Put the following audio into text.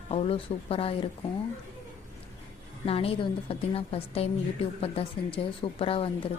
அவ்வளோ சூப்பராக இருக்கும். நானே இது வந்து பார்த்திங்கன்னா ஃபஸ்ட் டைம் யூடியூப் பார்த்து தான் செஞ்சேன். சூப்பராக வந்திருக்கு.